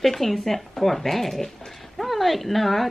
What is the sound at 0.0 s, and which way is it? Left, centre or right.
Speech, centre.